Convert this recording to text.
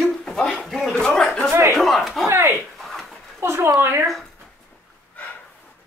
Huh? You want to go? All right, let's go. Come on. Hey! What's going on here?